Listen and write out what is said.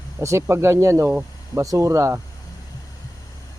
Kasi pag ganyan, oh, basura.